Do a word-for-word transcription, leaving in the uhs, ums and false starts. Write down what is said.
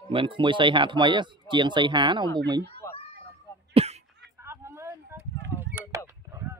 មិនក្មួយសីហាថ្មីជាងសីហាណាបងពូមីង។